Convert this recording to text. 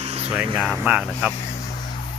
สวยงามมากนะครับ